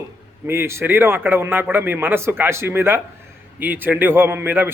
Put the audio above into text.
మీ శరీరం అక్కడ ఉన్నా కూడా మీ మనస్సు కాశీ మీద, ఈ చండీ హోమం మీద.